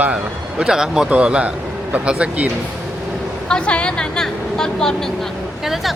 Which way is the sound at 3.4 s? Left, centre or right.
Centre.